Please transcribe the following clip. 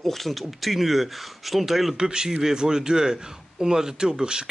Ochtend om 10 uur stond de hele bubs hier weer voor de deur om naar de Tilburgse